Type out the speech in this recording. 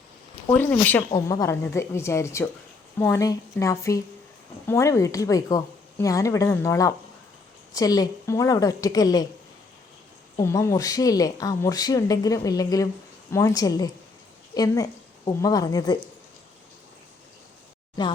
ഒരു നിമിഷം ഉമ്മ പറഞ്ഞത് വിചാരിച്ചു. മോനെ നാഫി, മോനെ വീട്ടിൽ പോയിക്കോ, ഞാനിവിടെ നിന്നോളാം. ചെല്ലേ, മോളവിടെ ഒറ്റയ്ക്കല്ലേ? ഉമ്മ മുർഷിയില്ലേ? ആ മുർഷി ഉണ്ടെങ്കിലും ഇല്ലെങ്കിലും മോൻ ചെല്ലേ എന്ന് ഉമ്മ പറഞ്ഞത്.